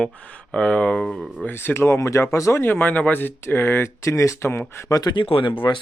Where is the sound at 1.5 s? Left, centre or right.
Left.